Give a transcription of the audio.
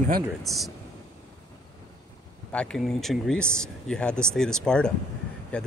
Hundreds. Back in ancient Greece, you had the state of Sparta. You had